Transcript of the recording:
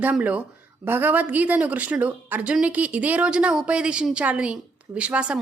యుద్ధంలో భగవద్గీతను కృష్ణుడు అర్జునునికి ఇదే రోజున ఉపదేశించాడని విశ్వాసం.